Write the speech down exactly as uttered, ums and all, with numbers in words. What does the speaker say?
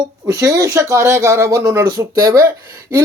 ವಿಶೇಷ ಕಾರ್ಯಾಗಾರವನ್ನು ನಡೆಸುತ್ತೇವೆ. ಇಲ್ಲಿ.